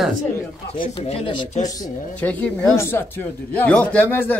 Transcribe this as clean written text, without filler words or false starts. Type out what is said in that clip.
Sevmiyorum. Bak şu keleş kuş, Çekeyim ya. Kuş satıyordur. Ya Yok demezler.